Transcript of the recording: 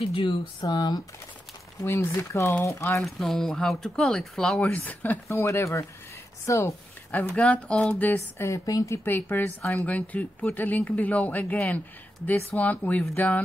Do some whimsical, I don't know how to call it, flowers, whatever. So I've got all these painty papers. I'm going to put a link below again. This one we've done.